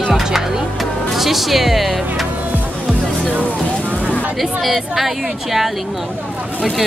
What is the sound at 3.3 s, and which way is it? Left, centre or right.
Vehicle, right.